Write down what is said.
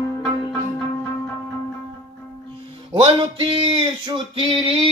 ونو تیر شو تیری.